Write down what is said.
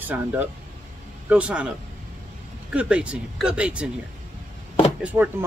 Signed up. Go sign up. Good baits in here. Good baits in here. It's worth the money.